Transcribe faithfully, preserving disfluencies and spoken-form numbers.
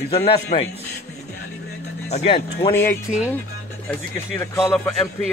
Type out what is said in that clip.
These are nestmates. Again, twenty eighteen. As you can see, the color for M P.